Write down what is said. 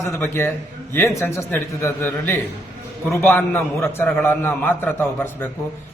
ಬಗ್ಗೆ ಏನ್ ಸೆನ್ಸಸ್ ನಡೀತದೆ, ಅದರಲ್ಲಿ ಕುರುಬ ಅನ್ನ ಮೂರಕ್ಷರಗಳನ್ನ ಮಾತ್ರ ತಾವು ಬರೆಸಬೇಕು.